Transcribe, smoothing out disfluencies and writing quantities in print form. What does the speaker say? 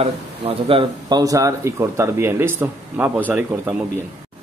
Me va a tocar pausar y cortar bien, listo. Vamos a pausar y cortamos bien.